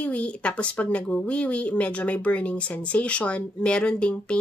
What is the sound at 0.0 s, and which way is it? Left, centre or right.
Speech, left.